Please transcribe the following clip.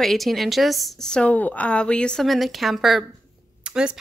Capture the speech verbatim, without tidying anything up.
By eighteen inches. So uh, we use them in the camper. This